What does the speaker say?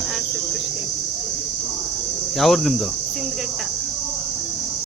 ಹಾಂ ಸರ್, ಖುಷಿ ಆಯ್ತು. ಯಾವ ಊರು ನಿಮ್ಮದು? ಸಿಂಧಘಟ್ಟ.